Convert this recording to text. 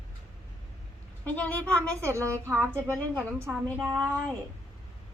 มันยังรีดผ้าไม่เสร็จเลยครับ จะไปเล่นกับน้ำชาไม่ได้